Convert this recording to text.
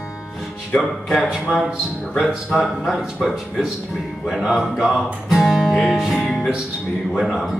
She don't catch mice, and her breath's not nice, but she misses me when I'm gone. Yeah, she misses me when I'm